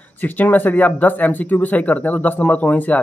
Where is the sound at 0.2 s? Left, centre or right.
Left.